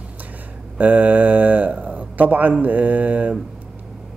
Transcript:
طبعا.